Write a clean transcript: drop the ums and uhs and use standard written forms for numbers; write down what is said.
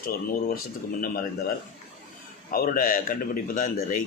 ஒரு 100 வருஷத்துக்கு முன்னே மறைந்தவர். அவரோட கண்டுபிடிப்பு தான் இந்த.